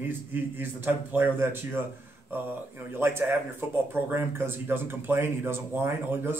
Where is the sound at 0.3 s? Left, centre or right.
Right.